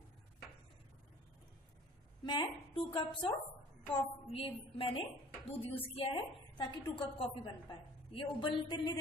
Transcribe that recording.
मैं 2 cups of coffee, ये मैंने दूध यूज किया है ताकि 2 कप कॉफी बन पाए। ये उबलते।